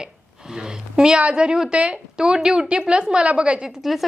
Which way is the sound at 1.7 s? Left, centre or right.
Right.